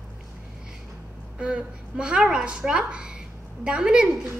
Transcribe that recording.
Maharashtra, Daman and